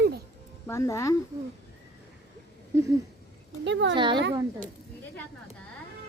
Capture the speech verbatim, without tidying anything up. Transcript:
బాగుందా? చాలా బాగుంటుంది.